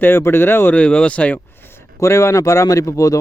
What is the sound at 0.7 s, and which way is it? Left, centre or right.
Speech, left.